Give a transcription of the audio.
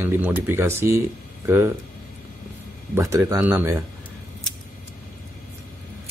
Yang dimodifikasi ke baterai tanam ya.